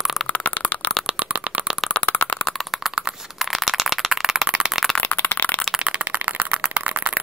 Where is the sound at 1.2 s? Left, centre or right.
Right.